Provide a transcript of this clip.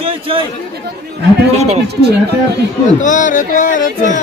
ᱮᱛᱣᱟᱨ ᱠᱤᱥᱠᱩ, ᱮᱛᱣᱟᱨ ᱠᱤᱥᱠᱩ᱾